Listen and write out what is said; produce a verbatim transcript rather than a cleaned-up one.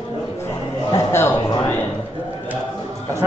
Hell, Ryan.